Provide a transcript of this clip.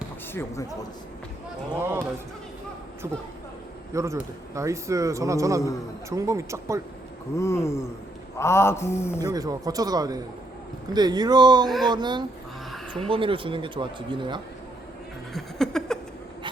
확실히 영상이 좋아졌어. 아, nice. 주고 열어줘야 돼. Nice. 전환 전환. 종범이 쫙 벌. Good. 아, good. 이런 게 좋아. 거쳐서 가야 돼. 근데 이런 거는 종범이를 주는 게 좋았지, 민호야.